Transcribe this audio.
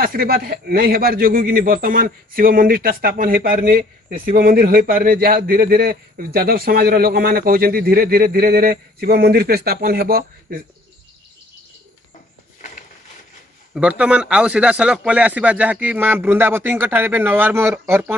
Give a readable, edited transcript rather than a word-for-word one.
ଆଶୀର୍ବାଦ ନାଇଁ ହେବାର ଯୋଗୁଁ କିନି ବର୍ତ୍ତମାନ ଶିବ ମନ୍ଦିରଟା ସ୍ଥାପନ ହେଇପାରୁନି, ଶିବ ମନ୍ଦିର ହୋଇପାରୁନି। ଯାହା ଧୀରେ ଧୀରେ ଯାଦବ ସମାଜର ଲୋକମାନେ କହୁଛନ୍ତି, ଧୀରେ ଧୀରେ ଧୀରେ ଧୀରେ ଶିବ ମନ୍ଦିର ଫେର ସ୍ଥାପନ ହେବ। ବର୍ତ୍ତମାନ ଆଉ ସିଧାସଳଖ ପଳେଇ ଆସିବା, ଯାହାକି ମା ବୃନ୍ଦାବତୀଙ୍କ ଠାରେ ଏବେ ନବାନ୍ନ ଅର୍ପଣ।